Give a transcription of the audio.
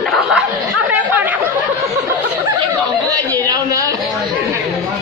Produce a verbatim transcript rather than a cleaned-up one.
Chứ còn có cái gì đâu nữa.